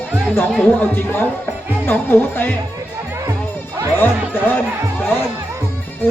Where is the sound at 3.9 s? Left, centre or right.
Left.